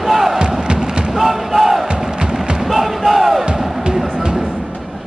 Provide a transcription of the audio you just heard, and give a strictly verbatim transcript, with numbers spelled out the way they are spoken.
海老名さんです。